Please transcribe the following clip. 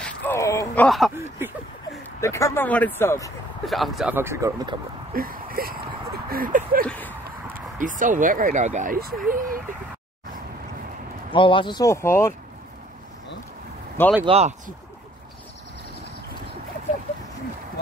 Oh. The camera wanted some. I've actually got it on the camera. He's so wet right now, guys. Oh, why is it so hard? Huh? Not like that.